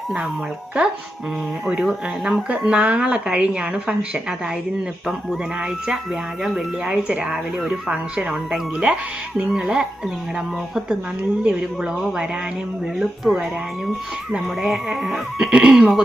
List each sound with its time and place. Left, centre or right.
1.6 s a woman's voice: centre
6.4 s a woman's voice: centre
11.4 s a woman's voice: centre